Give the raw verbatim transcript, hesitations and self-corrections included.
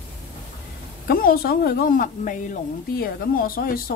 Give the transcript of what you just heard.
咁我想佢嗰個蜜味濃啲啊，咁我所以掃。